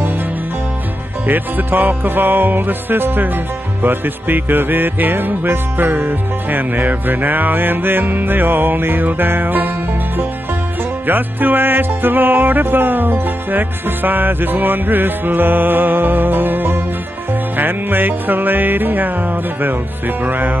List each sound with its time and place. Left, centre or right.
1.2 s music: right
11.1 s music: right